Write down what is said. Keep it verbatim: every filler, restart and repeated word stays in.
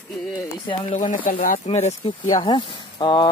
इसे हम लोगों ने कल रात में रेस्क्यू किया है और।